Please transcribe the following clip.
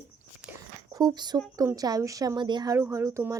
खूप सुख तुमच्या आयुष्यामध्ये हळूहळू तुम्हाला.